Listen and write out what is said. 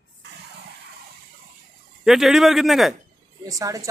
ये teddy bear कितने का है? ये साढ़े।